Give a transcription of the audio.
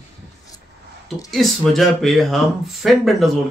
तो इस वजह पे हम फेनबेंडाजोल।